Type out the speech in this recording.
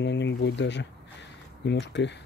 На нем будет даже немножко.